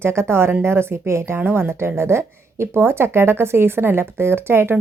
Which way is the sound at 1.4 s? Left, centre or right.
Right.